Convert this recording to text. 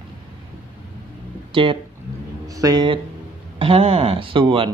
7 เศษ 5 ส่วน